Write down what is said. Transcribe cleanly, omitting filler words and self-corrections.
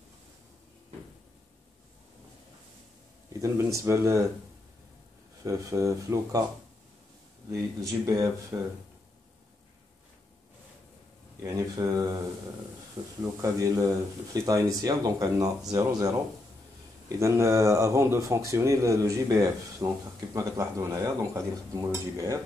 إذا بالنسبة في le cas ال GBF، يعني في le cas ديال في l'état initial، donc عندنا 0 0. إذا avant de fonctionner le GBF، donc كيف ما كتلاحظوا هنايا، donc غادي نخدموا le GBF.